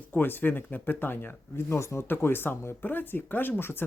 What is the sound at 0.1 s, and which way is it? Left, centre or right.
Speech, left.